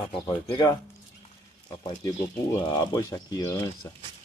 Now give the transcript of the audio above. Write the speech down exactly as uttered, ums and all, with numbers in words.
Papai vai pegar. Papai pegou pro rabo, essa criança.